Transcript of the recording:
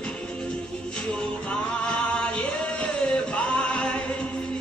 秋大也白。